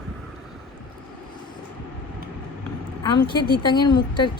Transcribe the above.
আম খেয়ে ধিতাঙের মুখটার।